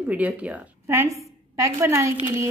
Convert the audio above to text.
Video की ओर। Friends, pack बनाने के लिए